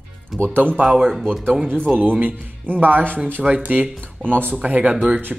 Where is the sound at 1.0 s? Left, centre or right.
Centre.